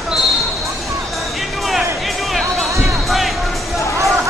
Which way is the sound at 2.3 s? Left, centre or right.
Centre.